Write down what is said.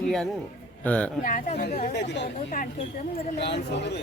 അതെ. ഞാൻ കാണിച്ചു കൊടുത്തത്.